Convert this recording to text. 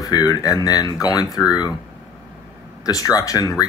Food and then going through destruction,